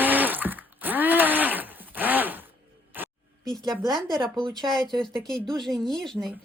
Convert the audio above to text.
Після блендера получається ось такий дуже ніжний.